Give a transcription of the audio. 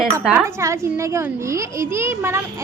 Cup అయితే చాలా చిన్నగా ఉంది. ఇది మనం.